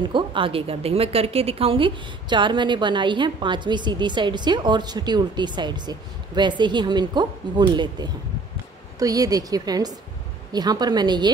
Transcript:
इनको आगे कर देंगे। मैं करके दिखाऊंगी। 4 मैंने बनाई है, 5वीं सीधी साइड से और छठी उल्टी साइड से, वैसे ही हम इनको बुन लेते हैं। तो ये देखिए फ्रेंड्स, यहाँ पर मैंने ये